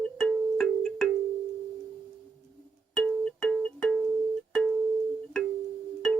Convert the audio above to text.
(no speech)